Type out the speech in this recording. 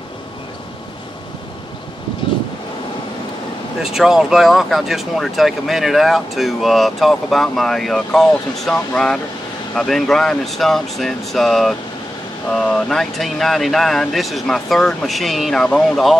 This is Charles Blaylock. I just wanted to take a minute out to talk about my Carlton stump grinder. I've been grinding stumps since 1999. This is my third machine. I've owned all